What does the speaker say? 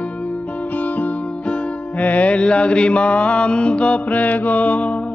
E lagrimando pregò.